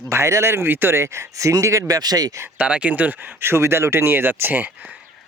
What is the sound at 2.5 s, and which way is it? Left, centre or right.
Speech, right.